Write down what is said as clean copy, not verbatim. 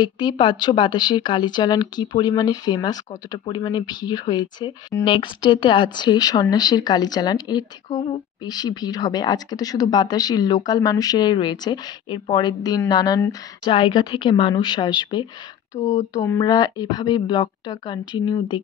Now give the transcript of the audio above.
দেখতেই পাচ্ছ বাতাসির কালীচালান কি পরিমাণে ফেমাস, কতটা পরিমাণে ভিড় হয়েছে। নেক্সট ডেতে আছে সন্ন্যাসীর কালীচালান, এর থেকেও বেশি ভিড় হবে। আজকে তো শুধু বাতাসির লোকাল মানুষেরাই রয়েছে, এর পরের দিন নানান জায়গা থেকে মানুষ আসবে। তো তোমরা এভাবেই ব্লগটা কন্টিনিউ।